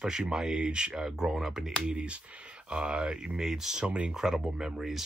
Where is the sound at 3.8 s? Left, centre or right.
Right.